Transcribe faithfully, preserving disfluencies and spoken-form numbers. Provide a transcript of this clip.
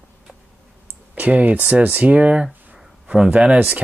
Okay, it says here, from Venice,